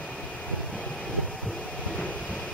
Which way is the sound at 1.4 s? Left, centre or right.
Left.